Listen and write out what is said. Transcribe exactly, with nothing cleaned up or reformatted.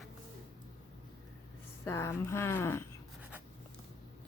สามห้า